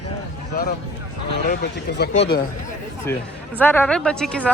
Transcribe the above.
Зараз риба тільки заходить. Ці. Зараз риба тільки за.